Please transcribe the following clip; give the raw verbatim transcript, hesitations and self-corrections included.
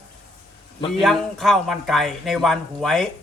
เลี้ยงข้าวมันไก่ในวันหวย